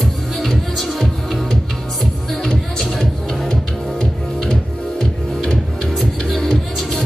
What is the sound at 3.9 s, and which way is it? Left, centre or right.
Music, centre.